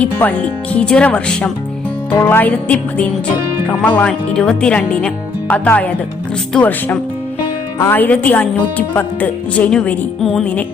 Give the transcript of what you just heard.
ഈ പള്ളി ഹിജ്റ വർഷം 915 റമളാൻ 22-ന്, അതായത് ക്രിസ്തുവർഷം 1510 ജനുവരി 3-ന്.